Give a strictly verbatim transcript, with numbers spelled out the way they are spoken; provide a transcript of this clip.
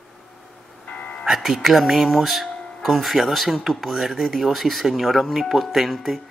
A ti clamemos, confiados en tu poder de Dios y Señor omnipotente.